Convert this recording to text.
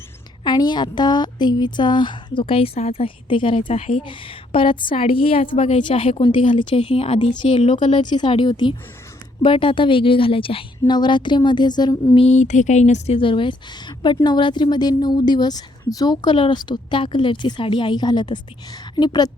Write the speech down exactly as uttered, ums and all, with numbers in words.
आणि आता देवीचा जो काही साज आहे ते करायचा आहे. परत साडीही आज बघायची आहे कोणती घालायची आहे. आधीची येल्लो कलरची साडी होती, बट आता वेगळी घालायची आहे. नवरात्रीमध्ये जर मी इथे काही नसते दरवेळेस, बट नवरात्रीमध्ये नऊ दिवस जो कलर असतो त्या कलरची साडी आई घालत असते. आणि प्रत्येक.